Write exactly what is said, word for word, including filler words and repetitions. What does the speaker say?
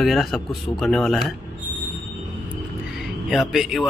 वगैरह सब कुछ शो करने वाला है। यहाँ पे।